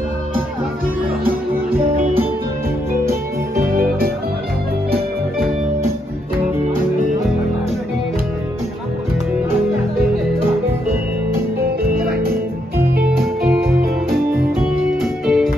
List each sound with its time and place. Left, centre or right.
3.5 s music: right
11.6 s music: right
13.4 s music: centre
15.0 s music: centre